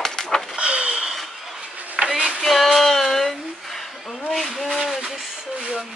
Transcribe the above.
Bacon! Oh my God, this is so yummy.